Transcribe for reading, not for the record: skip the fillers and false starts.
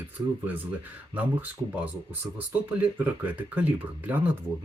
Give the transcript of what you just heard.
Везли на морську базу у Севастополі ракети «Калібр» для надводних.